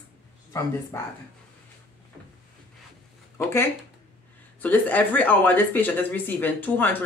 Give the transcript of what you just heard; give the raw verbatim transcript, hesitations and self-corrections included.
From this bag. Okay? So just every hour, this patient is receiving two hundred.